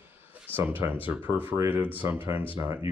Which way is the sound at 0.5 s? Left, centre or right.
Right.